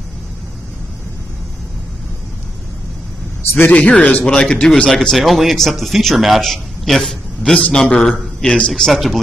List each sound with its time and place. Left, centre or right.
3.4 s a sound: left
3.7 s speech: left
5.1 s a man's voice: centre